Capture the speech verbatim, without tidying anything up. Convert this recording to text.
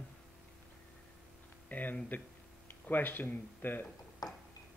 And the question that